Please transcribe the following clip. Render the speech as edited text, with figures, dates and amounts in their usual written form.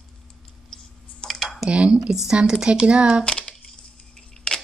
And it's time to take it off.